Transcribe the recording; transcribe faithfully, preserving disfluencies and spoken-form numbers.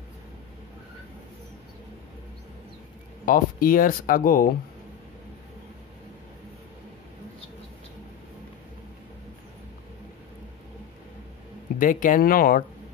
of years ago, they cannot.